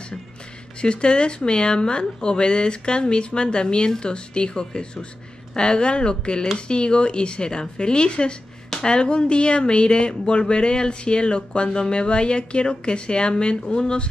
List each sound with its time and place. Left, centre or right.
0.7 s speech: left